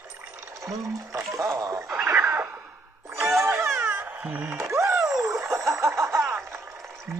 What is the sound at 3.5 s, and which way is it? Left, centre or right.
Music, right.